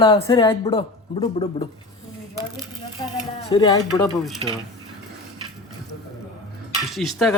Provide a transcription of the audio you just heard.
ಸರಿ ಆಯ್ತು ಬಿಡು ಬಿಡು ಬಿಡು ಬಿಡು. ಸರಿ ಆಯ್ತು ಬಿಡ ಭವಿಷ್ಯ. ಇಷ್ಟ.